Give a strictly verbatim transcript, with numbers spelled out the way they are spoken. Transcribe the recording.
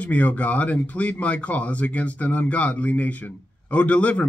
Me, O God, and plead my cause against an ungodly nation. O deliver